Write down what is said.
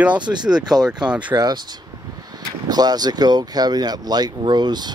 You can also see the color contrast. Classic oak having that light rose.